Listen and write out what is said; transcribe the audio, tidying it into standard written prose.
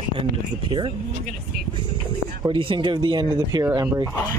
End of the pier. What do you think of the end of the pier, Embry?